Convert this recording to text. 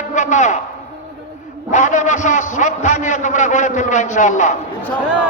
ভালোবাসা, শ্রদ্ধা নিয়ে তোমরা গড়ে তুলবে ইনশাআল্লাহ।